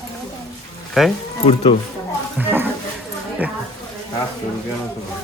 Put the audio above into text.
કઈ? કુર્તો. 700 રૂપિયાનો.